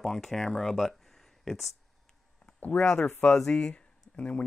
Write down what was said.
On camera, but it's rather fuzzy. And then when